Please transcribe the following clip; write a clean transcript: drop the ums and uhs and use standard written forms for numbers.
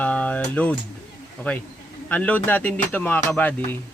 Load. Okay. Ang load natin dito mga kabady,